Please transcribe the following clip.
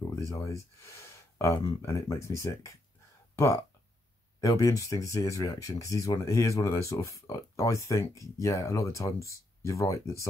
With his eyes, and it makes me sick. But it'll be interesting to see his reaction, because he is one of those sort of, I think, yeah, a lot of times you're right that